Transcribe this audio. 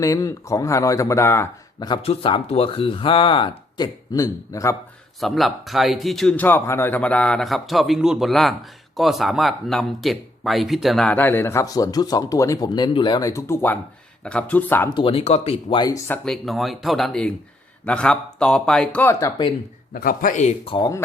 น้นๆของฮานอยธรรมดานะครับชุด 3 ตัวคือ 5 7 1 นะครับสำหรับใครที่ชื่นชอบฮานอยธรรมดานะครับชอบวิ่งรูดบนล่าง ก็สามารถนำ7ไปพิจารณาได้เลยนะครับ ส่วนชุด 2 ตัวนี้ผมเน้นอยู่แล้วในทุกๆวันนะครับชุด 3 ตัวนี้ก็ติดไว้สักเล็กน้อยเท่านั้นเองนะครับ ต่อไปก็จะเป็นนะครับพระเอกของ